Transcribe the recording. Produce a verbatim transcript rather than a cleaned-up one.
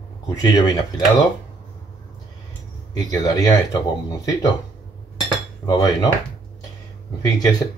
Cuchillo bien afilado. Y quedaría estos bomboncitos. Lo veis, ¿no? En fin, que es